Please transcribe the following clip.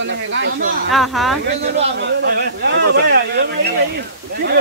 Ajá.